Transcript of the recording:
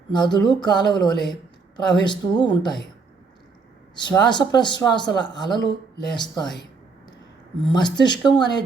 నదులు కాలువల వలె ప్రవహిస్తూ ఉంటాయి. శ్వాస ప్రశ్వాసల అలలు లేస్తాయి. మస్తిష్కం అనే.